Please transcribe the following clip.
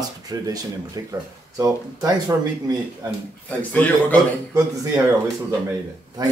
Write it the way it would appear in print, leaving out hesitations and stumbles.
Tradition in particular. So thanks for meeting me, and thanks to you for coming. Good to see how your whistles are made. Thanks.